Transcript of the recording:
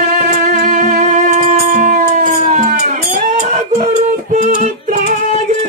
ಗುರುಪುತ್ರಾಗಿ.